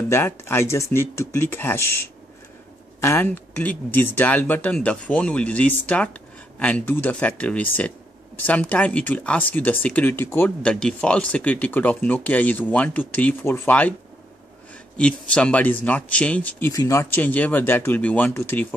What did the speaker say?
That I just need to click hash and click this dial button. The phone will restart and do the factory reset. Sometime it will ask you the security code. The default security code of Nokia is 12345. If somebody is not changed, if you not change ever, that will be 12345.